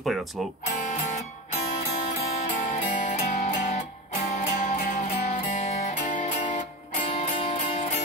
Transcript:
Play that slow.